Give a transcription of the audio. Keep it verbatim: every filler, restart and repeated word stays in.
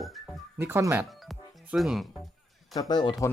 Nikkormat ซึ่ง ชัตเตอร์อดทน